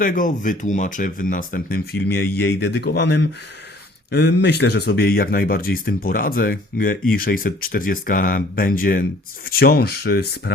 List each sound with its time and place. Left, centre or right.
0.0 s speech: left